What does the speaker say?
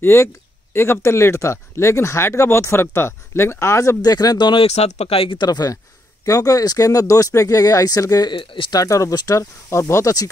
एक हफ्ते लेट था, लेकिन हाइट का बहुत फ़र्क था। लेकिन आज अब देख रहे हैं दोनों एक साथ पकाई की तरफ है, क्योंकि इसके अंदर दो स्प्रे किए गए आईसीएल के स्टार्टर और बूस्टर, और बहुत अच्छी।